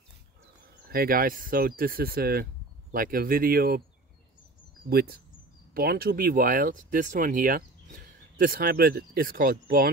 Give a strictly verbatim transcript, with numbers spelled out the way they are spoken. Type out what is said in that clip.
Hey guys, so this is a like a video with Born to be Wild, this one here. This hybrid is called Born.